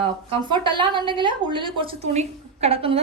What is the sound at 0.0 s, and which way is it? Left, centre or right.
A woman's voice, centre.